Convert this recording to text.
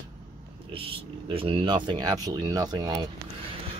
There's nothing, absolutely nothing wrong.